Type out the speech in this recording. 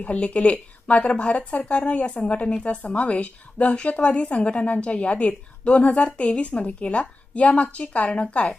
हल्ले केले. मात्र भारत सरकारनं या संघटनेचा समावेश दहशतवादी संघटनांच्या यादीत 2023 मध्ये केला. यामागची कारणं काय?